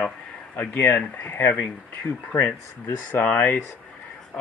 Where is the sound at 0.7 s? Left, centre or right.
Left.